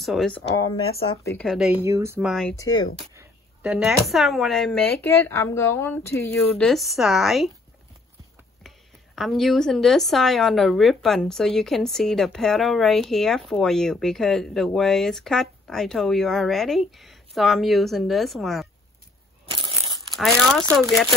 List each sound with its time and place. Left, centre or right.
0.0 s speech: centre
2.5 s speech: centre
3.2 s speech: centre
6.6 s speech: centre
8.6 s speech: centre
19.5 s crunch: centre
20.2 s speech: centre